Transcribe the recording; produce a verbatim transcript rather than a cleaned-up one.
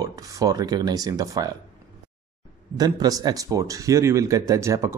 For recognizing the file. Then press export. Here you will get the JPEG.